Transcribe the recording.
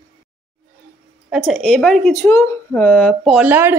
আচ্ছা, এবার কিছু পলার।